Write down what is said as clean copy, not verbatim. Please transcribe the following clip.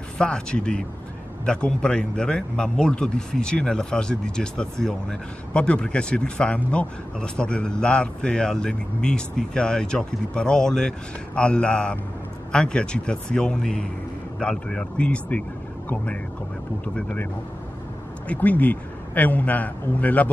Facili da comprendere, ma molto difficili nella fase di gestazione, proprio perché si rifanno alla storia dell'arte, all'enigmistica, ai giochi di parole, anche a citazioni da altri artisti, come appunto vedremo. E quindi è un'elaborazione.